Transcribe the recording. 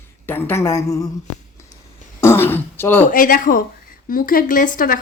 ট্যাং ট্যাং ট্যাং। চলো। এই দেখো মুখের গ্লেজটা দেখো।